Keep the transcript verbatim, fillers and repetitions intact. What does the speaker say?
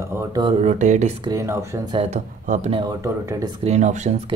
Auto rotate screen options है तो अपने auto rotate screen options के।